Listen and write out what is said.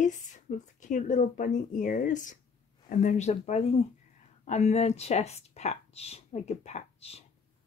With cute little bunny ears. And there's a bunny on the chest patch, like a patch.